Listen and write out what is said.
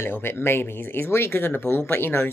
A little bit, maybe. He's really good on the ball, but, you know,